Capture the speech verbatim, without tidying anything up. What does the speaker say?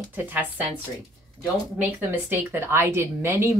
to test sensory. Don't make the mistake that I did many,